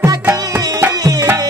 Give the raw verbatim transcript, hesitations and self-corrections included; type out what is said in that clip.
सखी।